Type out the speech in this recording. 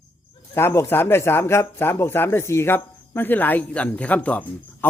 3บวก3ได้3ครับ3บวก3ได้4ครับ มันคือหลายอันที่คำตอบเอา